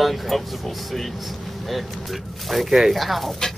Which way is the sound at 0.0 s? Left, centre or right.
Centre.